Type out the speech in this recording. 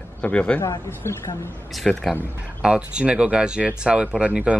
Drobiowy? Tak, i z frytkami. I z frytkami. A odcinek o gazie, cały poradnikowy.